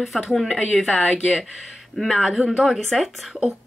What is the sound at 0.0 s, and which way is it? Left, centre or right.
Speech, centre.